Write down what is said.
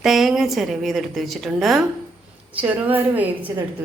തേങ്ങ ചിരവിയതെടുത്ത് വെച്ചിട്ടുണ്ട്. ചെറുപയർ വേവിച്ചതെടുത്ത്.